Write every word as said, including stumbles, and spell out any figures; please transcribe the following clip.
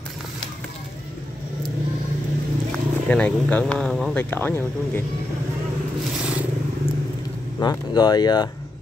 Cái này cũng cỡ ngón tay trỏ nha cô chú anh chị. Đó, rồi.